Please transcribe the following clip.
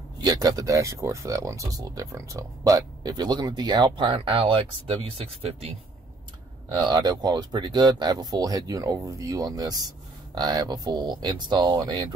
You got to cut the dash, of course, for that one, so it's a little different. So, but if you're looking at the Alpine iLux W650, audio quality is pretty good. I have a full head unit overview on this. I have a full install and Android.